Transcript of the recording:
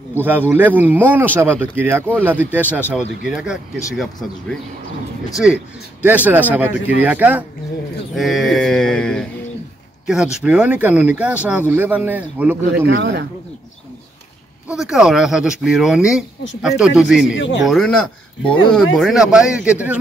Που θα δουλεύουν μόνο Σαββατοκυριακό, δηλαδή 4 Σαββατοκύριακα και σιγά που θα τους βρει, έτσι, 4 Σαββατοκύριακα και θα τους πληρώνει κανονικά σαν να δουλεύανε ολόκληρο το μήνα. 12 ώρα θα τους πληρώνει, αυτό του δίνει. Μπορεί να πάει και 3.